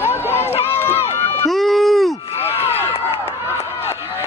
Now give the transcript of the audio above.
Woo!